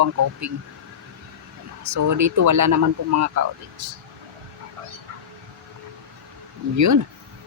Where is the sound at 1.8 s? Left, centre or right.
Right.